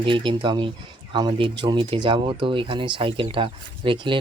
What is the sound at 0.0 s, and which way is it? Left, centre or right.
Speech, right.